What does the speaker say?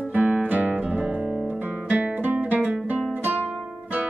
(no speech)